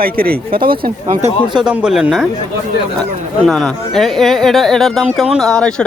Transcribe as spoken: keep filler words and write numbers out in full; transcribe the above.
পাইকারি কথা বলছেন, আমি তো খুচরো দাম বললেন না। না না, এটা এটার দাম কেমন? আড়াইশো।